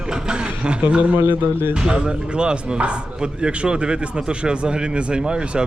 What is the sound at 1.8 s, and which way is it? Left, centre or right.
Speech, right.